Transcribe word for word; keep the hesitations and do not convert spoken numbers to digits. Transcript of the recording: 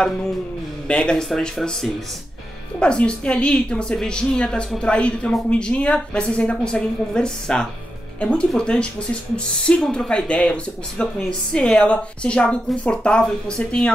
Num mega restaurante francês. Tem um barzinho, você tem ali, tem uma cervejinha, tá descontraído, tem uma comidinha, mas vocês ainda conseguem conversar. É muito importante que vocês consigam trocar ideia, você consiga conhecer ela, seja algo confortável, que você tenha.